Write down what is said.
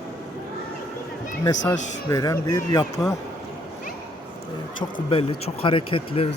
Mesaj veren bir yapı. Çok kubbeli, çok hareketli.